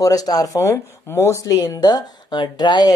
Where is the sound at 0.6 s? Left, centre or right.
Left.